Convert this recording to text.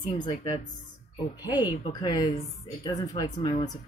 Seems like that's okay because it doesn't feel like somebody wants to.